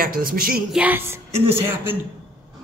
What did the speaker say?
Back to this machine. Yes. And this happened.